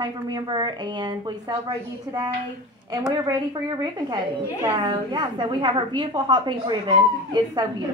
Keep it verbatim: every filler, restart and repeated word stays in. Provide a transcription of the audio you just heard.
Chamber member, and we celebrate you today. And we're ready for your ribbon cutting. Yes. So, yeah, so we have her beautiful hot pink ribbon. It's so beautiful.